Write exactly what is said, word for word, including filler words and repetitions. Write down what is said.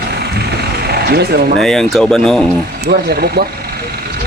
Di sila mama. Na yang kauban no. Dua sila kabuk ba?